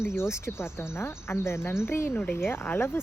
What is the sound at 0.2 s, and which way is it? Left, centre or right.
Speech, left.